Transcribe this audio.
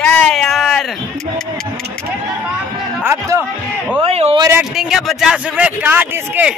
यार अब तो ओए ओवर एक्टिंग के 50 रुपए काट इसके।